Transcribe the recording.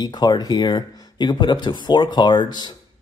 Card here. You can put up to 4 cards.